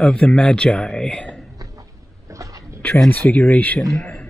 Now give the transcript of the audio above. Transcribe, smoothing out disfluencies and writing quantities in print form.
Of the Magi, Transfiguration.